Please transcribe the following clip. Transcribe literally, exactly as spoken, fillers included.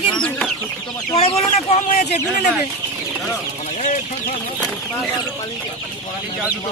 কিন্তু পরে বলো না কম হয়েছে, গুনে নেবে।